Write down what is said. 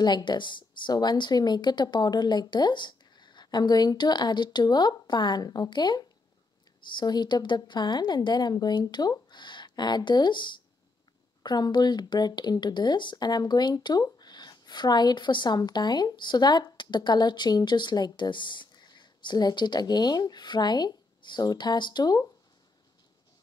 Like this. So once we make it a powder like this, I'm going to add it to a pan. Okay, so heat up the pan and then I'm going to add this crumbled bread into this, and I'm going to fry it for some time so that the color changes like this. So let it again fry. So it has to